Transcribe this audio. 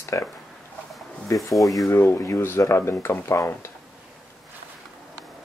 Step before you will use the rubbing compound.